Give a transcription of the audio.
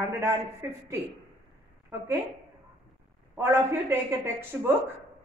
150. Okay. All of you take a textbook.